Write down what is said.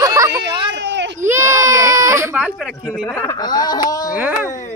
ये मेरे बाल पे रखी थी ना।